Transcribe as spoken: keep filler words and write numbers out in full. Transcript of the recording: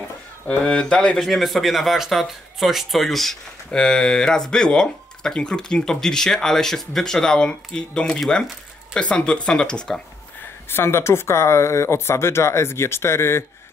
Dalej weźmiemy sobie na warsztat coś, co już raz było w takim krótkim top dealsie, ale się wyprzedało i domówiłem. To jest sandaczówka. Sandaczówka od Savage'a S G cztery.